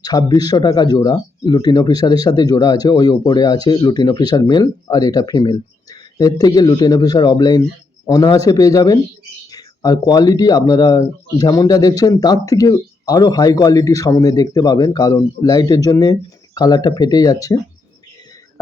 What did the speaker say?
2600 টাকা জোড়া। লুটিনো ফিশারের সাথে জোড়া আছে, ওই ওপরে আছে lutino fisher mail আর এটা ফিমেল। এর থেকে lutino fisher offline অনায়াসে পেয়ে যাবেন। আর কোয়ালিটি আপনারা যেমনটা দেখছেন তার থেকে আরও হাই কোয়ালিটি সামনে দেখতে পাবেন, কারণ লাইটের জন্যে কালারটা ফেটে যাচ্ছে।